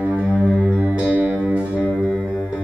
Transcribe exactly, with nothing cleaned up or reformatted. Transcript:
(no speech)